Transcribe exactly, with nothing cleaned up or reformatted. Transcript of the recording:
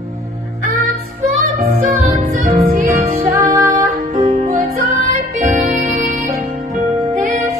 And what sort of teacher would I be if